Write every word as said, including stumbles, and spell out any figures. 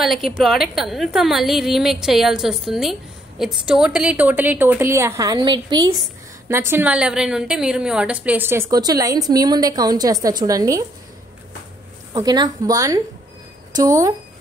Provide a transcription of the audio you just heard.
వాళ్ళకి ప్రోడక్ట్ అంతా మళ్ళీ రీమేక్ చేయాల్సి వస్తుంది. It's totally totally totally a handmade piece. నచ్చిన వాళ్ళు ఎవరైనా ఉంటే మీరు మీ ఆర్డర్స్ ప్లేస్ చేసుకోవచ్చు. లైన్స్ మీ ముందే కౌంట్ చేస్తా చూడండి, ఓకేనా? One two.